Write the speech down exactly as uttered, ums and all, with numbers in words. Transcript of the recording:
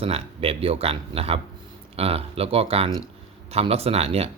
ษณะแบบเดียวกันนะครับอ่าแล้วก็การทำลักษณะเนี่ย